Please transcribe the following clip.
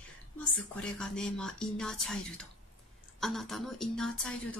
まずこれがね、 Inner child、あなたの inner child。